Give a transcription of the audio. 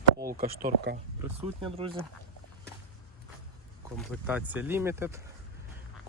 Полка, шторка присутня, друзі. Комплектація Limited.